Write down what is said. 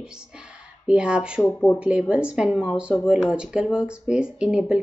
We have show port labels when mouse over logical workspace, enable